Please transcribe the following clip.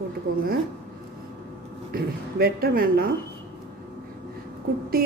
போட்டுக்கோங்க. வெட்ட வேண்டாம். குட்டி.